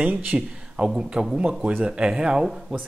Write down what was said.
Sente que alguma coisa é real, você